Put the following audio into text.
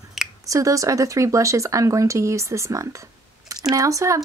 So those are the three blushes I'm going to use this month. And I also have